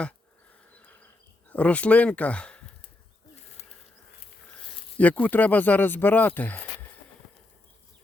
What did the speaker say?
Рослинка, яку треба зараз збирати.